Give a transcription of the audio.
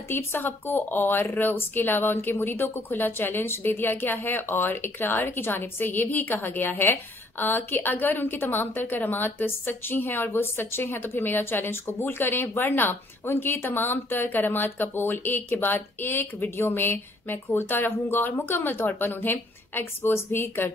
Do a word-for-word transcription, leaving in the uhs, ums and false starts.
खतीब साहब को और उसके अलावा उनके मुरीदों को खुला चैलेंज दे दिया गया है और इकरार की जानिब से ये भी कहा गया है कि अगर उनकी तमाम तर करामात सच्ची हैं और वो सच्चे हैं तो फिर मेरा चैलेंज कबूल करें, वरना उनकी तमाम तर करामात का पोल एक के बाद एक वीडियो में मैं खोलता रहूंगा और मुकम्मल तौर पर उन्हें एक्सपोज भी कर।